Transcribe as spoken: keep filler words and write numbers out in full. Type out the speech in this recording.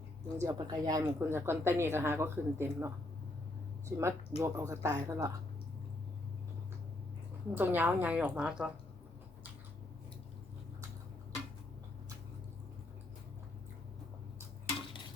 ยังจะเอาไปขยายหมู่คุณจากก่อนแต่นี่ก็หาก็ขึ้นเต็มเนาะ สิมัดยกเอากระต่ายซะละ มันต้องยาวใหญ่ออกมาก่อน